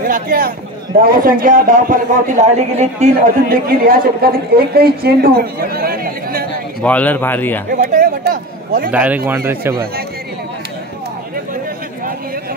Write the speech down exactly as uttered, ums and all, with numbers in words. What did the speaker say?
धावसंख्या धाव फलकावरती लागली गेली तीन. अजून देखील या षटकातील एकही चेंडू. बॉलर भारी आहे, डायरेक्ट बाउंड्रीच्या बाहेर.